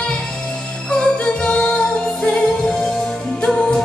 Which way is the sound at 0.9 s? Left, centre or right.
Centre.